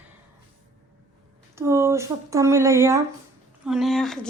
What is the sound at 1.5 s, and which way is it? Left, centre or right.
A woman's voice, centre.